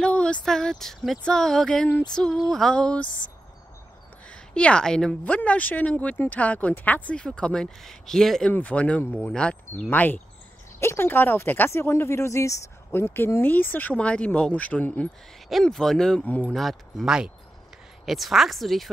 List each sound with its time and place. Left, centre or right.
0.0 s speech: centre
4.3 s speech: centre
7.2 s speech: centre
8.5 s speech: left
9.8 s speech: left
10.8 s speech: left
11.7 s speech: left
12.9 s speech: left
13.9 s speech: centre
15.6 s speech: centre
16.3 s speech: left
16.5 s speech: centre
17.0 s speech: centre